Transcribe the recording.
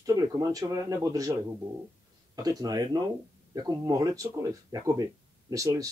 To byli Komančové, nebo drželi hubu a teď najednou jako mohli cokoliv, jakoby. Mysleli.